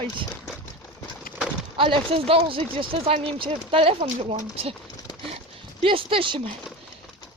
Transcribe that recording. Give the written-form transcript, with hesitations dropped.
Ale chcę zdążyć jeszcze, zanim się telefon wyłączy. Jesteśmy.